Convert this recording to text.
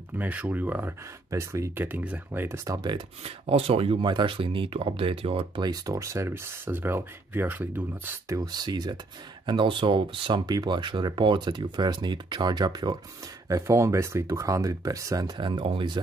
Make sure you are basically getting the latest update. Also, you might actually need to update your Play Store service as well if you actually do not still see that. And also some people actually report that you first need to charge up your phone basically to 100% and only then.